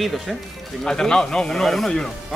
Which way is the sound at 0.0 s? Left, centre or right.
Centre.